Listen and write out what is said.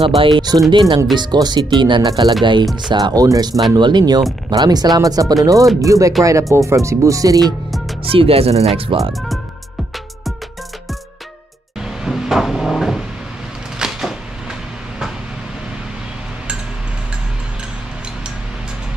Bay, sundin ang viscosity na nakalagay sa owner's manual ninyo. Maraming salamat sa panonood. Ubec Rider po from Cebu City. See you guys on the next vlog.